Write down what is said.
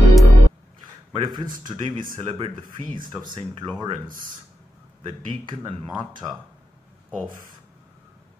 My dear friends, today we celebrate the feast of Saint Lawrence, the deacon and martyr of